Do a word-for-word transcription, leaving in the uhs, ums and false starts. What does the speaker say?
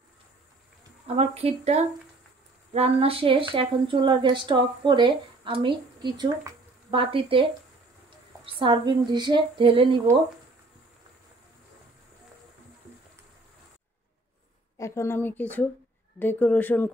আমার ক্ষীরটা রান্না শেষ। এখন চুলার গ্যাসটা অফ করে আমি কিছু বাটিতে সার্ভিং ডিশে ঢেলে নিব। এখন আমি কিছু ডেকোরেশন।